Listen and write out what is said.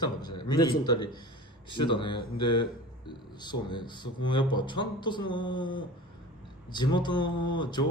たのかもしれない。見に行ったりしてたね。で、そうね、そこもやっぱちゃんとその地元の情